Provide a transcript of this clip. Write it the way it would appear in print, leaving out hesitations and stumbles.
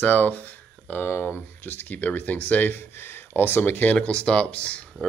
South, just to keep everything safe. Also mechanical stops.